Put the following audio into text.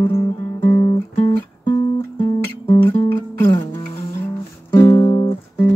(no speech)